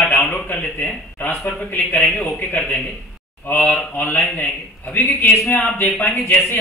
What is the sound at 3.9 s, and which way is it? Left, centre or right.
Speech, left.